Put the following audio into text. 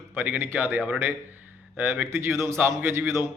പരിഗണിക്കാതെ അവരുടെ വ്യക്തിജീവിതവും സാമൂഹിക ജീവിതവും.